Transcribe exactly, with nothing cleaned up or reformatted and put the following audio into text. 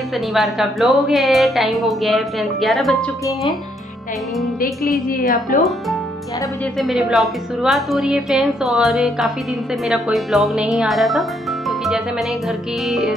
शनिवार का ब्लॉग है। टाइम हो गया है फ्रेंड्स, ग्यारह बज चुके हैं। टाइमिंग देख लीजिए आप लोग। ग्यारह बजे से मेरे ब्लॉग की शुरुआत हो रही है फ्रेंड्स। और काफ़ी दिन से मेरा कोई ब्लॉग नहीं आ रहा था, क्योंकि जैसे मैंने घर की।